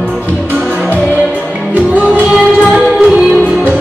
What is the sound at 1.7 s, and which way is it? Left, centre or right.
Music, right.